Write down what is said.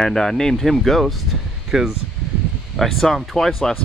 And I named him Ghost because I saw him twice last